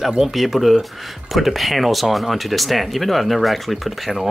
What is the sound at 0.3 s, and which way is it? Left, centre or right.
Speech, centre.